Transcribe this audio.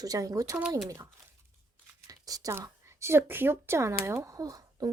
두 장이고 1,000원입니다. 진짜 진짜 귀엽지 않아요? 너무.